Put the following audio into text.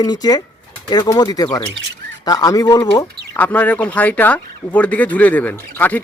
নিচে এরকমও দিতে পারেন। তা আমি বলবো আপনার এরকম হাঁড়িটা উপরের দিকে ঝুলিয়ে দেবেন, কাঠি।